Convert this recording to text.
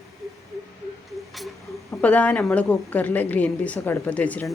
അപ്പോൾ അതാ നമ്മൾ കുക്കറിൽ ഗ്രീൻ പീസൊക്കെ അടുപ്പത്ത് വെച്ചിട്ടുണ്ട്.